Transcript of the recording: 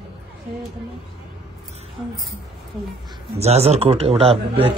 जाजरकोट एउटा।